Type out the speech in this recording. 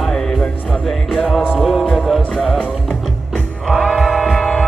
Silence, nothing else will get us down.